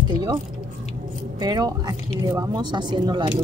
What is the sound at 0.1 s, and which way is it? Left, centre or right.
Speech, centre.